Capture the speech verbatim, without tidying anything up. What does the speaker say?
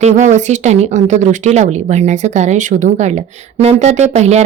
तेव्हा वसिष्ठांनी अंतर्दृष्टी लावली, भांडणाचं कारण शोधून काढलं. नंतर ते पहिल्या.